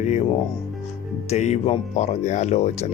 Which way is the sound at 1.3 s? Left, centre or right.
Left.